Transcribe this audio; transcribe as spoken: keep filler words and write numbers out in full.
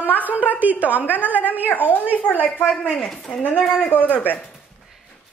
Más un ratito. I'm gonna let them here only for like five minutes. And then they're gonna go to their bed.